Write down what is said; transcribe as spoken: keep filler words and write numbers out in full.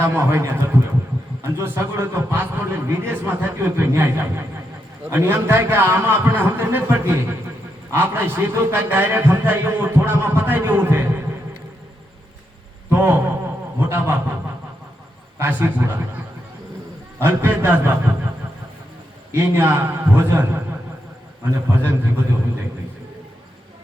હોય ત્યાં જતું રહેવું. અને જો સગવડ હોય તો પાસપોર્ટ લઈને વિદેશમાં થતી હોય તો ન્યાય જાવ. અને એમ થાય કે આમાં આપણને સમજણ નથી પડતી, આપણે સીધું કાંઈક ડાયરેક્ટ સમજાય એવું થોડામાં પતાઈ દેવું છે, તો મોટા બાપુ કાશીપુરા અલ્પેશદાસ બાપુ, એના ભોજન અને ભજનથી બધું સમજાઈ ગયું છે.